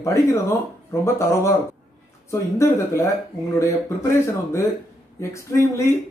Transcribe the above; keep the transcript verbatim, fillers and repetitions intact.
படிக்கிறதும் ரொம்ப தரவாக இருக்கும். ஸோ இந்த விதத்தில் உங்களுடைய ப்ரிப்பரேஷன் வந்து எக்ஸ்ட்ரீம்லி.